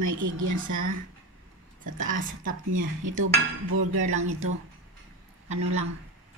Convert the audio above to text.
May egg yan sa taas, sa top niya. Ito, burger lang ito. Ano lang.